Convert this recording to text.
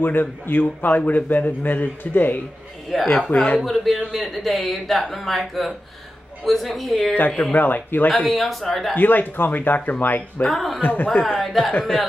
You probably would have been admitted today. Yeah, I probably would have been admitted today if Dr. Micah wasn't here. Dr. Mellick. You like I mean, I'm sorry. You like to call me Dr. Mike, but I don't know why. Dr.